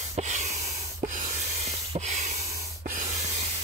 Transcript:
(no speech)